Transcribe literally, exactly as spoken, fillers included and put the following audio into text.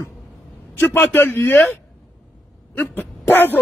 Tu peux te lier. Une pauvre.